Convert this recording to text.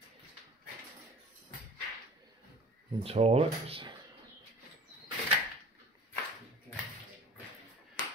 And toilets.